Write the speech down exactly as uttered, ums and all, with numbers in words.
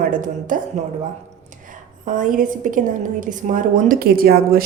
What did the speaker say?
ಮಾಡೋದು ಅಂತ ನೋಡುವ. ಈ ರೆಸಿಪಿಗೆ ನಾನು ಇಲ್ಲಿ ಸುಮಾರು ಒಂದು ಕೆ ಜಿ ಆಗುವಷ್ಟು.